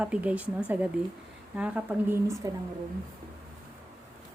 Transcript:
Kape guys, no, sa gabi. Nakakapaglinis ka ng room.